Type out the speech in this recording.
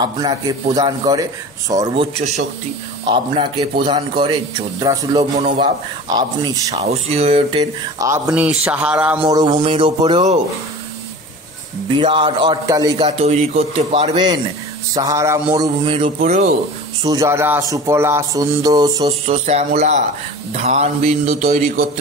আপনাকে প্রদান করে সর্বোচ্চ শক্তি, আপনাকে প্রদান করে যোদ্ধাসুলভ মনোভাব। আপনি সাহসী হয়ে ওঠেন। আপনি সাহারা মরুভূমির ওপরেও বিরাট অট্টালিকা তৈরি করতে পারবেন। সাহারা মরুভূমির উপরেও সুজলা সুফলা সুন্দর শস্য শ্যামলা ধান বিন্দু তৈরি করতে।